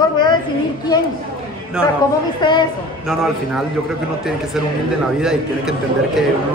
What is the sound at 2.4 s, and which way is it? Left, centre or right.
Speech, centre.